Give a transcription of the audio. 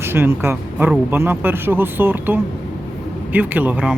Шинка рубана першого сорту, пів кілограма.